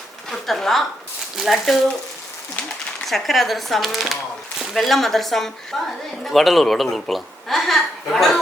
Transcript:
கொடுத்துடலாம். லட்டு, சக்கரை அதிரசம், வெல்லம் அதிரசம். வடலூர் பழம்.